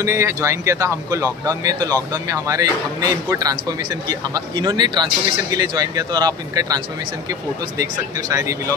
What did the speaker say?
ने ज्वाइन किया था हमको लॉकडाउन में, तो लॉकडाउन में हमने इनको ट्रांसफॉर्मेशन की, इन्होंने ट्रांसफॉर्मेशन के लिए ज्वाइन किया था और आप इनका ट्रांसफॉर्मेशन के फोटोज़ देख सकते हो शायद ये व्लॉग।